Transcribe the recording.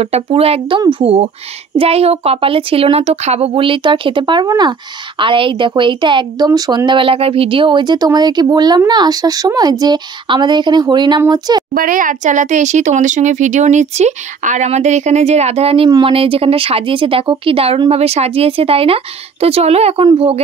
পুরো একদম ভুয়ো। যাই হোক, কপালে ছিল না তো খাবো বললেই তো আর খেতে পারবো না। আর এই দেখো, এইটা একদম সন্ধ্যাবেলাকার ভিডিও। ওই যে তোমাদেরকে বললাম না আসার সময় যে আমাদের এখানে হরিনাম হচ্ছে, একবারে আর চালাতে এসেই তোমাদের সঙ্গে ভিডিও নিচ্ছি। আর আমাদের এখানে যে রাধারানী মানে যেখানটা সাজিয়েছে, দেখো কি দারুণভাবে সাজিয়েছে, তাই না? তো চলো এখন ভোগে।